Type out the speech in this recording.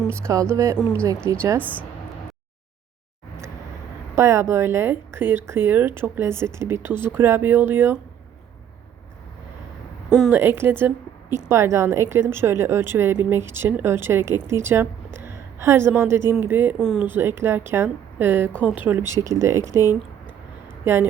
Unumuz kaldı ve unumuzu ekleyeceğiz. Baya böyle kıyır kıyır çok lezzetli bir tuzlu kurabiye oluyor. Ununu ekledim. İlk bardağını ekledim. Şöyle ölçü verebilmek için ölçerek ekleyeceğim. Her zaman dediğim gibi ununuzu eklerken kontrollü bir şekilde ekleyin. Yani